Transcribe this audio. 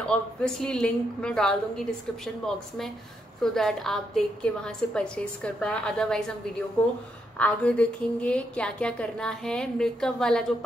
Obviously link मैं डाल दूंगी डिस्क्रिप्शन बॉक्स में, सो that आप देख के वहाँ से परचेज कर पाएँ। अदरवाइज हम वीडियो को आगे देखेंगे क्या क्या करना है। मेकअप वाला जो।